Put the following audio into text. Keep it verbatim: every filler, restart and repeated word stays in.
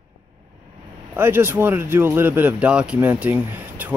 I just wanted to do a little bit of documenting.